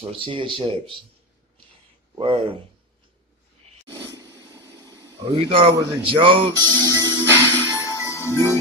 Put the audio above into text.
Tortilla chips. Word. Oh, you thought it was a joke? You